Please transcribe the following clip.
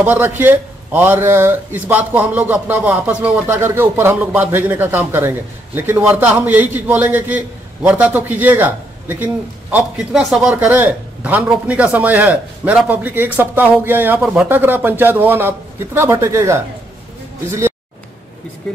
सब्र रखिए और इस बात को हम लोग अपना आपस में वार्ता करके ऊपर हम लोग बात भेजने का काम करेंगे। लेकिन वार्ता हम यही चीज बोलेंगे कि वार्ता तो कीजिएगा, लेकिन अब कितना सब्र करें, धान रोपनी का समय है, मेरा पब्लिक एक सप्ताह हो गया यहाँ पर भटक रहा है पंचायत भवन, आप कितना भटकेगा, इसलिए इसके।